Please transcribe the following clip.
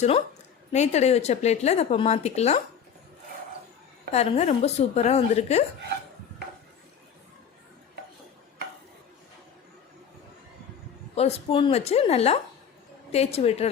நெய் தடவி வச்ச பிளேட்டில் இதை இப்போ மாற்றிக்கலாம். பாருங்கள், ரொம்ப சூப்பராக வந்திருக்கு. ஒரு ஸ்பூன் வச்சு நல்லா தேய்ச்சி விட்டுறலாம்.